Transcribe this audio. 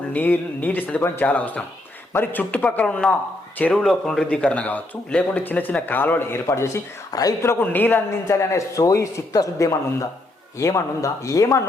నీటి సదుపాయం చాలా అవసరం. మరి చుట్టుపక్కల ఉన్న చెరువులో పునరుద్ధీకరణ కావచ్చు, లేకుంటే చిన్న చిన్న కాలువలు ఏర్పాటు చేసి రైతులకు నీళ్ళు అందించాలి అనే సోయి చిత్తశుద్ధి ఏమన్నా ఉందా? ఏమన్నా ఉందా? ఏమన్నా?